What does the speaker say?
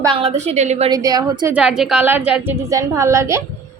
বাংলাদেশে ডেলিভারি দেওয়া হচ্ছে। যার যে কালার, যার যে ডিজাইন ভালো লাগে।